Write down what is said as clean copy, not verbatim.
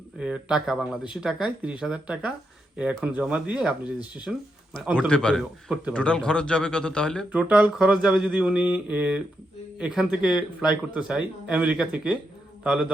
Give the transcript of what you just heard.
টাকা, বাংলাদেশি টাকায় 30,000 টাকা এখন জমা দিয়ে আপনি রেজিস্ট্রেশন মানে করতে পারেন। করতে পারেন। টোটাল খরচ যাবে কত তাহলে? টোটাল খরচ যাবে যদি উনি এখান থেকে ফ্লাই করতে চাই আমেরিকা থেকে, তাহলে।